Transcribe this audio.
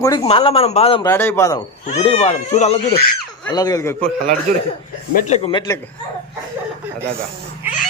గుడికి మళ్ళీ మనం బాదాం, రెడీ అయిపోదాం, గుడికి పోదాం. చూడు అలా చూడు, అలా కాదు, అలా చూడు, మెట్లెక్కు మెట్లెక్కు. అదా.